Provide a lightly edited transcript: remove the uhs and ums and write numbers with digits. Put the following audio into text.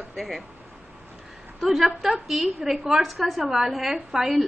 सकते हैं। तो जब तक कि रिकॉर्ड्स का सवाल है, फाइल।